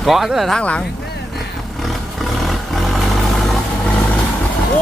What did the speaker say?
เกาะตั้งแต่ทางหลัง